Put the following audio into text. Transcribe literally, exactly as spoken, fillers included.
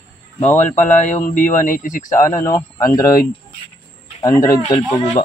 Bawal pala yung B one eighty-six sa ano, no? Android Android twelve pababa.